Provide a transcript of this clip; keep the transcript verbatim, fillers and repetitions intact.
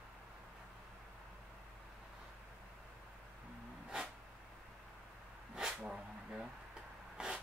Uh, that's where I wanna go.